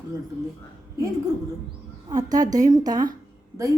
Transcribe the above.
అంటుంది. ఏంది గురుగురు? అత్త దయ్యంతా. దయ్యం.